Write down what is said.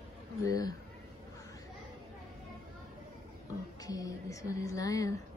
Where? Okay, this one is lion.